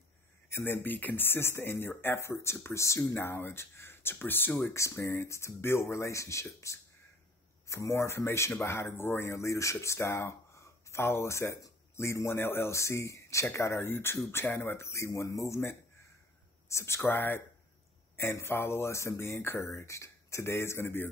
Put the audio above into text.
And then be consistent in your effort to pursue knowledge, to pursue experience, to build relationships. For more information about how to grow in your leadership style, follow us at Lead One LLC. Check out our YouTube channel at the Lead One Movement. Subscribe and follow us and be encouraged. Today is going to be a